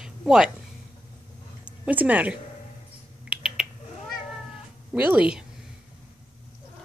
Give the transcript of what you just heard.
What? What's the matter? Really?